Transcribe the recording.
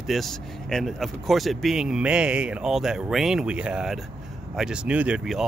This, and of course it being May and all that rain we had, I just knew there'd be all